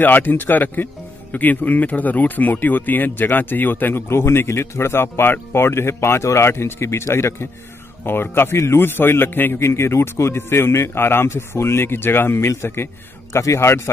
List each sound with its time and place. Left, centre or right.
0.0 s speech: left
4.1 s a man's voice: left
8.0 s a man's voice: left
13.3 s a man's voice: left
13.6 s a man's voice: left